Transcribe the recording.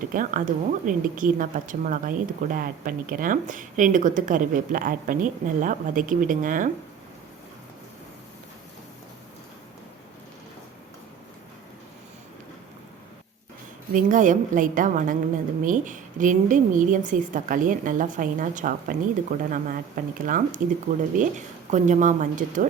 அதுவும் 2 கீர்னா பச்சை மிளகாயும் இது கூட ஆட் பண்ணிக்கிறேன். 2 கொத்து கருவேப்பிலை ஆட் பண்ணி நல்லா வதக்கி விடுங்க. வெங்காயம் லைட்டாக வணங்கினதுமே 2 மீடியம் சைஸ் தக்காளியை நல்லா ஃபைனாக சாப் பண்ணி இது கூட நம்ம ஆட் பண்ணிக்கலாம். இது கூடவே கொஞ்சமாக மஞ்சத்தூள்.